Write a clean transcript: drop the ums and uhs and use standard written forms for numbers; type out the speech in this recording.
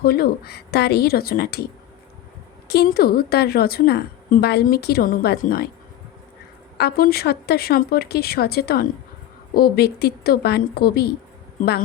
হল তার এই রচনাটি। কিন্তু তার রচনা বাল্মীকির অনুবাদ নয়। আপন সত্তা সম্পর্কে সচেতন ও ব্যক্তিত্ববান কবি বাংলা।